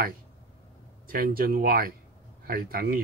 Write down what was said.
y，tangent y 係等於。